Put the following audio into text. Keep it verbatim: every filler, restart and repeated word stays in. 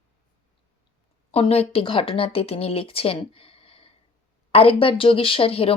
অন্য একটি ঘটনাতে তিনি লিখছেন, আরেকবার যোগেশ্বর হেরো।